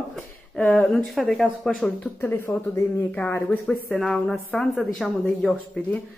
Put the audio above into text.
Non ci fate caso, qua c'ho tutte le foto dei miei cari. Questa è una stanza, diciamo, degli ospiti.